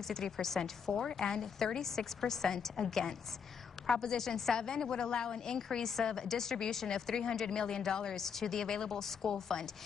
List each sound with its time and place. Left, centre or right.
0.1 s a woman's voice: centre